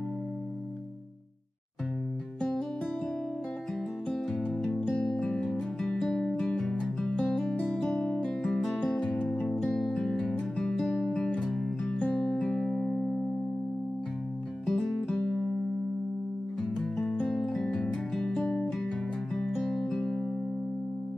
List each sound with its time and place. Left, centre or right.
5.2 s music: centre
12.0 s music: left
12.4 s music: centre
14.7 s music: centre
15.1 s music: centre
17.1 s music: centre